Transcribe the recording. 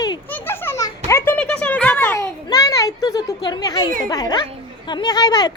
हे कशाला? ए, तुम्ही कशाला जाता? नाही नाही, तुझं तू कर, मी हाय इथं बाहेर. हा, मी हाय बाहेर.